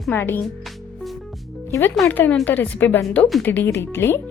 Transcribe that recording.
ಮಾಡಿ. ಇವತ್ತು ಮಾಡ್ತಾ ಇರೋಂಥ ರೆಸಿಪಿ ಬಂದು ದಿಢೀರ್ ಇಡ್ಲಿ.